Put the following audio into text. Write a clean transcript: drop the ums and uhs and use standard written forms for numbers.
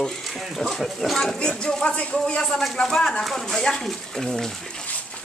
Mag-video pa si Kuya sa naglaban. Ako, ano ba yan?